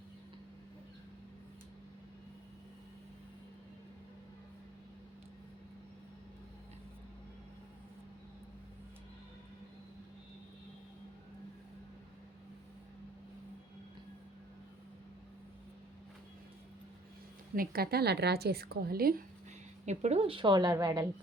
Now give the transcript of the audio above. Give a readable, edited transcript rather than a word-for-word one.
Neck అయితే అలా draw చేసుకోవాలి. ఇప్పుడు షోల్డర్ వెడల్పు.